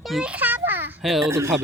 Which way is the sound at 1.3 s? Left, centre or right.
Right.